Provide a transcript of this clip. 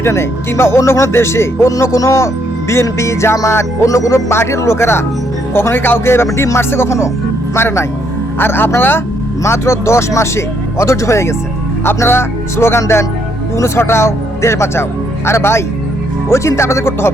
ব্রিটেনে কিংবা অন্য কোনো দেশে অন্য কোনো বিএনপি, জামাত, অন্য কোনো পার্টির লোকেরা কখনো কাউকে এভাবে ডিম মারছে? কখনো মারে নাই। আর আপনারা মাত্র 10 মাসে অধৈর্য হয়ে গেছে। আপনারা স্লোগান দেন, ইউনূস হটাও, দেশ বাঁচাও। আরে ভাই, ওই চিন্তা আপনাদের করতে হবে।